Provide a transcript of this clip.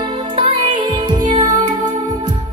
Tay nhau.